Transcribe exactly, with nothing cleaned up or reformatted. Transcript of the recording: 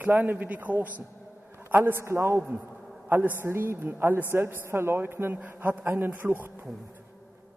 Kleinen wie die Großen. Alles Glauben, alles Lieben, alles Selbstverleugnen hat einen Fluchtpunkt.